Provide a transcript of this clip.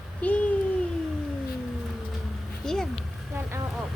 เยี่ยม มันเอาออก